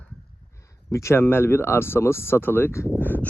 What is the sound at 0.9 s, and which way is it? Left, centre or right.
Speech, left.